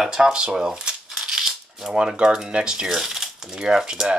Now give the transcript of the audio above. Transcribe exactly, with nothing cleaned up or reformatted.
Topsoil. I want a garden next year and the year after that.